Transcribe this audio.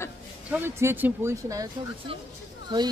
저기 뒤에 지금 보이시나요? 저기 집? 저희.